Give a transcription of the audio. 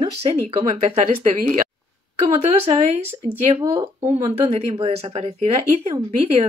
No sé ni cómo empezar este vídeo. Como todos sabéis, llevo un montón de tiempo desaparecida. Hice un vídeo.